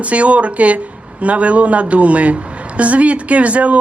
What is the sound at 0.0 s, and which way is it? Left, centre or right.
A man's voice, right.